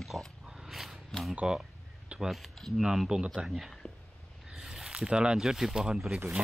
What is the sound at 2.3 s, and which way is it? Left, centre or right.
Speech, centre.